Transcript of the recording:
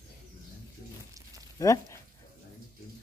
Eh?